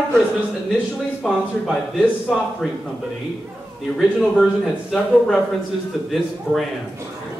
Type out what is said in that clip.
Christmas, initially sponsored by this soft drink company. The original version had several references to this brand.